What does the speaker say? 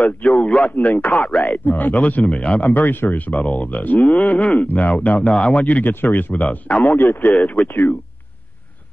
George Washington Cartwright. All right, now listen to me. I'm very serious about all of this. Mm-hmm. Now, I want you to get serious with us. I'm going to get serious with you.